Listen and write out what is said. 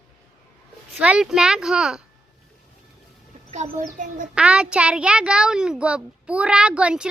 ಸ್ವಲ್ಪ ಮ್ಯಾಗ. ಹಾಂ, ಆ ಚರ್ಗ್ಯಾಗ ಪೂರಾ ಗೊಂಚಲ.